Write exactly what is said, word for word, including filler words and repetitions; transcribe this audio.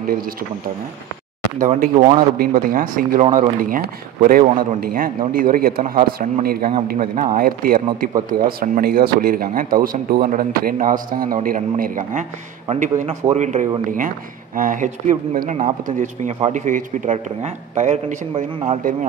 வண்டி ரிஜிஸ்டர் பண்ணிட்டாங்க. இந்த வண்டிக்கு ஓனர் அப்படின்னு பார்த்தீங்கன்னா சிங்கிள் ஓனர் வண்டிங்க, ஒரே ஓனர் வண்டிங்க. இந்த வண்டி இது வரைக்கும் எத்தனை ஹார்ஸ் ரன் பண்ணியிருக்காங்க அப்படின்னு பார்த்தீங்கன்னா ஆயிரத்தி இரநூத்தி பத்து ஹார்ஸ் ரன் பண்ணி தான் சொல்லியிருக்காங்க. Thousand two hundred and ten hours தாங்க இந்த வண்டி ரன் பண்ணியிருக்காங்க. வண்டி பார்த்தீங்கன்னா four wheel drive வண்டிங்க. ஹெச்பி அப்படின்னு பார்த்தீங்கன்னா நாற்பத்தஞ்சு ஹெச்பிங்க, forty five HP டிராக்டருங்க. Tyre condition பார்த்தீங்கன்னா நாலு டயருமே.